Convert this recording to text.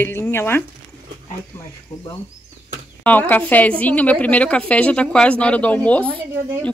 Linha lá. Ai, que mas ficou bom. Ó, o cafezinho, meu primeiro café já tá quase na hora do almoço.